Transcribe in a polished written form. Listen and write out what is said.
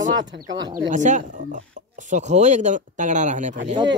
अच्छा, सुखो एकदम तगड़ा रहने पहले।